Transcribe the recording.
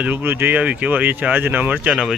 રૂબરૂ જઈ આવી કેવા રહી છે આજના મરચાના.